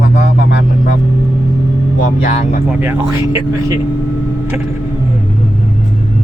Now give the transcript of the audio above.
แล้วก็ประมาณเหมือนแบบ วอร์มยางก่อน วอร์มยางโอเคโอเค